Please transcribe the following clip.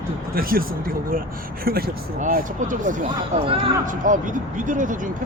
그닥이어서 우리가 뭘 할 말이 없어. 아, 첫 번째보다 지금 안타까워. 지금 봐, 미들에서 지금.